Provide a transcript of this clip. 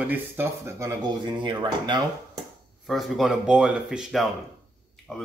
This stuff that gonna goes in here right now. First, we're gonna boil the fish down.